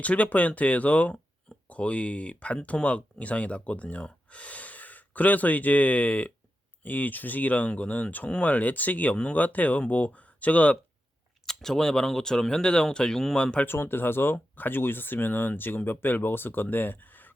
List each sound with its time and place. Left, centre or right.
0.0 s speech: left
11.4 s speech: centre
13.7 s speech: left